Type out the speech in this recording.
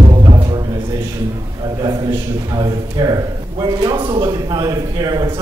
World Health Organization definition of palliative care. When we also look at palliative care, what